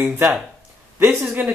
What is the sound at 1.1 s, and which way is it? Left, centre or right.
Speech, centre.